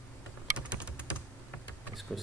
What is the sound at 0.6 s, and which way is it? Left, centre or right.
Typing, centre.